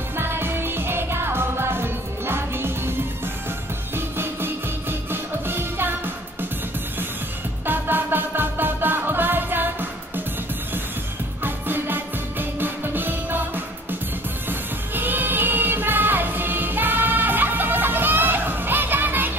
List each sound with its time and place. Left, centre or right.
0.2 s music: right
3.9 s music: right
7.6 s music: right
11.4 s music: right
14.5 s music: right